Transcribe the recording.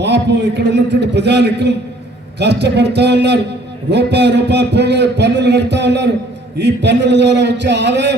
పాపం ఇక్కడ ఉన్నటువంటి ప్రజానికం కష్టపడతా ఉన్నారు, రూపాయి రూపాయి పోగే పన్నులు కడతా ఉన్నారు. ఈ పన్నుల ద్వారా వచ్చే ఆదాయం.